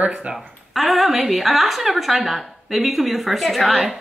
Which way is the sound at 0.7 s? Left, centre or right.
Centre.